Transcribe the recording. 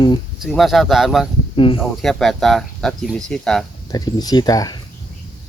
ซื้อมา20 ตามา อืม เอาแค่8 ตาตัดจิ้มไป4 ตา แต่ที่มีสี่ตา